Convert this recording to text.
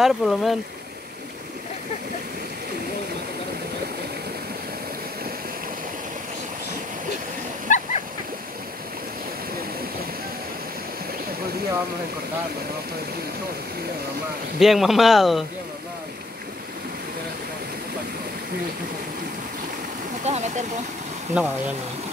Por lo menos. Algún día vamos a engordar, nos vamos a poner bien todo, aquí bien mamado. Bien mamado. Bien mamado. ¿No te vas a meter vos? No, yo no.